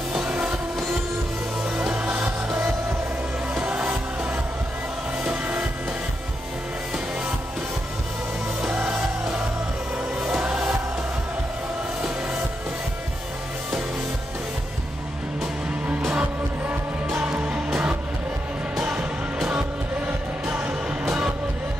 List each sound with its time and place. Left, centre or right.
0.1 s music: centre
2.0 s music: right
5.2 s music: right
8.7 s music: centre
16.1 s music: right
18.8 s music: centre